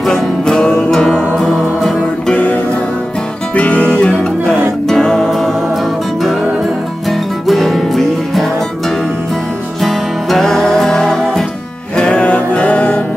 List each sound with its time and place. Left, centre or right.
0.0 s music: centre
2.3 s music: left; by 5.5 s centre
7.1 s music: centre
12.0 s music: left